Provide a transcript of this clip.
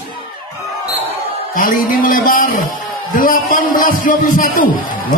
Kali ini melebar 18-21.